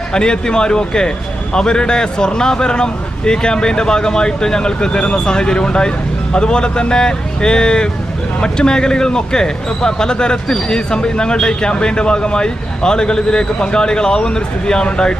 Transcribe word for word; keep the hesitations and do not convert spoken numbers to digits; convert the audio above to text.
അനിയത്തിമാരും ഒക്കെ അവരുടെ സ്വർണ്ണാഭരണം ഈ ക്യാമ്പയിന്റെ ഭാഗമായിട്ട് ഞങ്ങൾക്ക് തരുന്ന സാഹചര്യം ഉണ്ടായി. അതുപോലെ തന്നെ ഈ മറ്റു മേഖലകളിൽ നിന്നൊക്കെ പ- പലതരത്തിൽ ഈ സംഭ ഞങ്ങളുടെ ഈ ക്യാമ്പയിന്റെ ഭാഗമായി ആളുകൾ ഇതിലേക്ക് പങ്കാളികളാവുന്നൊരു സ്ഥിതിയാണ് ഉണ്ടായിട്ടുള്ളത്.